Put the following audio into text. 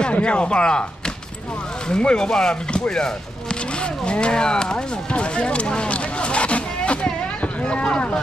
2500啦，2尾500啦，毋是一尾啦。哎呀，哎嘛太钱了。哎呀。